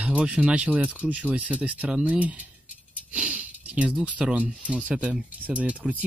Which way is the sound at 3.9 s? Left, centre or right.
Right.